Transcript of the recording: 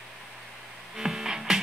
(no speech)